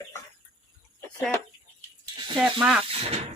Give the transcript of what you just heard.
แซ่บ แซ่บมาก